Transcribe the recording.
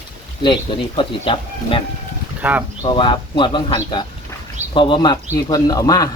เลขตัวนี้พอสิจับแม่น ครับ เพราะว่างวดบางหันกะเพราะว่ามักที่เพิ่นเอามา